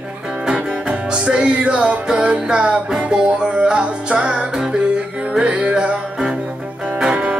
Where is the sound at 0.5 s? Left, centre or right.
Right.